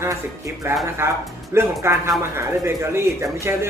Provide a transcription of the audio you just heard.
50 คลิปแล้วนะครับ เรื่องของการทำอาหารในเบเกอรี่จะไม่ใช่เรื่อง